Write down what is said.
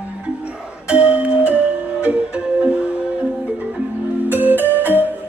(no speech)